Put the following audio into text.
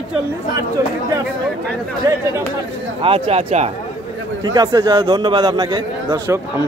40, 48, 150। আচ্ছা আচ্ছা, ঠিক আছে, ধন্যবাদ আপনাকে। দর্শক, আমরা।